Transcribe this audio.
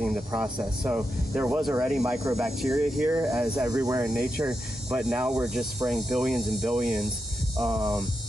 The process. So there was already microbacteria here, as everywhere in nature, but now we're just spraying billions and billions.